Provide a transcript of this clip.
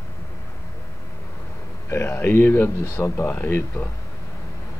É a Ilha de Santa Rita.